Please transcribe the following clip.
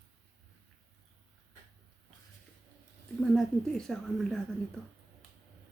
Tikman natin ito isa kung anong lasa nito.